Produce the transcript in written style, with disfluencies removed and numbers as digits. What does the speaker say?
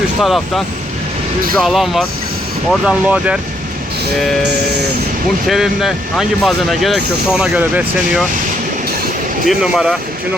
Üst taraftan düz bir alan var. Oradan loader bunkerinde hangi malzeme gerekiyorsa ona göre besleniyor. 1 numara, 2 numara.